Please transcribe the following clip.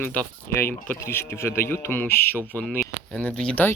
Дав, я їм потрішки вже даю, тому що вони не доїдають.